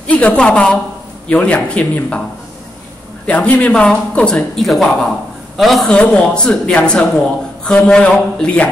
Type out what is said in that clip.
一个挂包有两片面包，两片面包构成一个挂包，而盒膜是两层膜，盒膜有两。